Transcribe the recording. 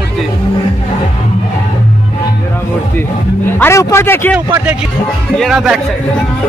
मूर्ति, ये रहा मूर्ति। अरे ऊपर देखिए, ऊपर देखिए, ये रहा बैक साइड।